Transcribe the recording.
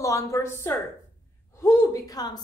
Longer serve. Who becomes